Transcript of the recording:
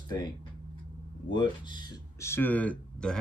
Think what should the